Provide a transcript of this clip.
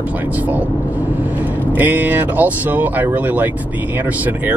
Airplane's fault. And also, I really liked the Anderson Air.